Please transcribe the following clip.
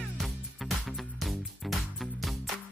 (no speech)